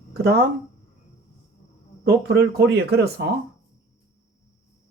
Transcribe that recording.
그 다음 로프를 고리에 걸어서.